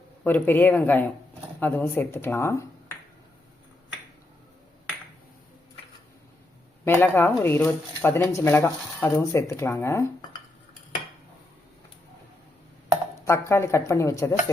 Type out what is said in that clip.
ஒரு பெரிய வெங்காயம் அதுவும் சேர்த்துக்கலாம். மிளகாய் ஒரு 15 மிளகாய் அதுவும் சேர்த்துக்கலாங்க. தக்காளி கட் பண்ணி வச்சதை.